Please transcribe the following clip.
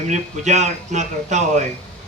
એમની પૂજા અર્ચના કરતા હોય.